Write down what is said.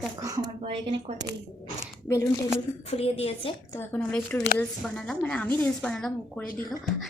দেখো আমার বর এখানে এই বেলুন টেলুন ফুলিয়ে দিয়েছে। তো এখন আমরা একটু রিলস বানালাম, মানে আমি রিলস বানালাম, ও করে দিল।